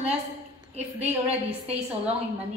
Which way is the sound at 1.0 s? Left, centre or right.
Centre.